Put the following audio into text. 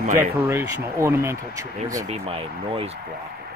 Decorational, ornamental trees. They're going to be my noise blocker.